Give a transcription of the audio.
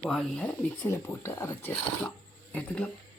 பாலில் மிக்சியில் போட்டு அரைச்சி எடுத்துக்கலாம்.